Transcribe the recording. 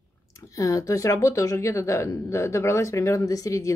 То есть работа уже где-то добралась примерно до середины.